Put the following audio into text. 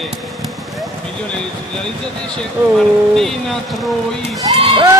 Migliore realizzatrice Martina Troisi.